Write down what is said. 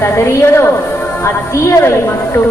கதறியதோ அத்தீயவை மட்டும்.